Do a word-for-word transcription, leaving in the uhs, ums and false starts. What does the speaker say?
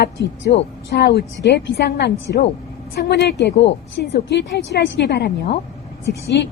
앞 뒤쪽 좌우측의 비상망치로 창문을 깨고 신속히 탈출하시기 바라며 즉시.